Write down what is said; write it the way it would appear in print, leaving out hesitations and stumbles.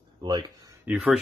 Like, you